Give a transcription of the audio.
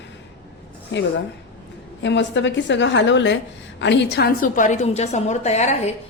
हे बघा, हे मस्तपैकी सगळं हलवलंय आणि ही छान सुपारी तुमच्या समोर तयार आहे.